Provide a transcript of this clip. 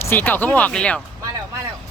49 ก็บอกเลยแล้ว มาแล้ว มาแล้ว